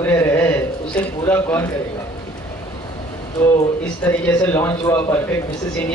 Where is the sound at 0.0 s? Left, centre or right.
Centre.